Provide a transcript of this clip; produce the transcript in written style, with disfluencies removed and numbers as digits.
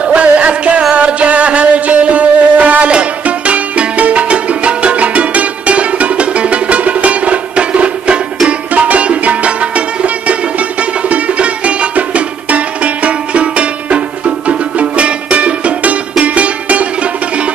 والأفكار جاها الجنون.